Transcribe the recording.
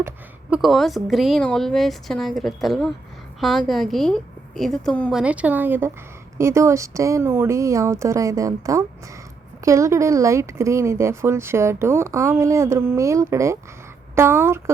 Because green always ಚೆನ್ನಾಗಿರುತ್ತಲ್ವ, ಹಾಗಾಗಿ ಇದು ತುಂಬಾ ಚೆನ್ನಾಗಿದೆ. ಇದು ಅಷ್ಟೇ ನೋಡಿ ಯಾವ ಥರ ಇದೆ ಅಂತ. ಕೆಳಗಡೆ ಲೈಟ್ ಗ್ರೀನ್ ಇದೆ ಫುಲ್ ಶರ್ಟು, ಆಮೇಲೆ ಅದ್ರ ಮೇಲ್ಗಡೆ ಡಾರ್ಕ್.